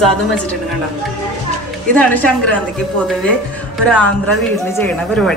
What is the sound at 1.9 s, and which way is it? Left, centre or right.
Speech, centre.